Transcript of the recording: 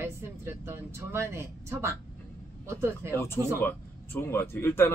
말씀드렸던 저만의 처방 어떠세요? 좋은 것 같아요. 일단은.